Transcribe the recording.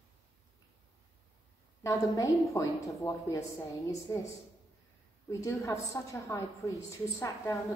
Now the main point of what we are saying is this. We do have such a high priest who sat down